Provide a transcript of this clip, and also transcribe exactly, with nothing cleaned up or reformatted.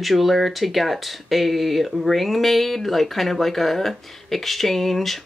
Jeweler to get a ring made, like kind of like a exchange.